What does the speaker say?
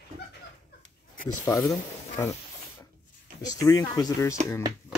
There's 5 of them? There's 3 Inquisitors and...